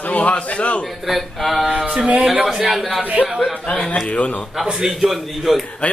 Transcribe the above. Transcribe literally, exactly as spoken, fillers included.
Joe Hustle. Death Threat. Ah, Si Melo. Lalabas na yan, malapit na, malapit na. Yun, oh. Tapos Legion, Legion.